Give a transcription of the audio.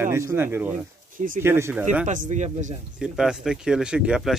Necha puldan berib yuborasiz? Kelishiladi. Tepasida gaplashamiz. Tepasida kelishib gaplash.